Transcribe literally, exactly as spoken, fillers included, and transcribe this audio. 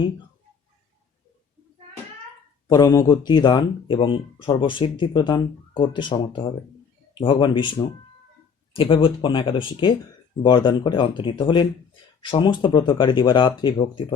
পরমগতি দান এবং সর্বসিদ্ধি প্রদান করতে সমর্থ হবে। ভগবান বিষ্ণু এভাবে উৎপন্ন একাদশীকে বরদান করে অন্তর্হিত হলেন। সমস্ত ব্রতকারী দিবারাত্রি ভক্তি।